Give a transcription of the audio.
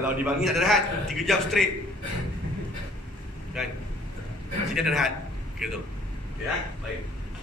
Kalau di Bangi tak ada rehat, 3 jam straight. Kan? Sini ada rehat. Gitu. Ya, baik.